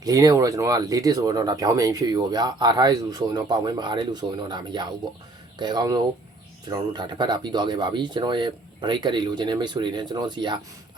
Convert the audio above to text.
လေးနဲ့တော့ကျွန်တော်က၄တစ်ဆိုတော့ဒါပြောင်းပြန်ဖြစ်ပြီပေါ့ဗျာ။အာထားရလူဆိုရင်တော့ပေါင်မဲမှာအာတဲ့လူဆိုရင်တော့ဒါမရဘူးပေါ့။ကဲအကောင်းဆုံးကျွန်တော်တို့ဒါတစ်ဖက်တာပြီးသွားခဲ့ပါပြီ။ကျွန်တော်ရဲ့ break ကတ်တွေလိုချင်တဲ့မိတ်ဆွေတွေနဲ့ကျွန်တော်စီက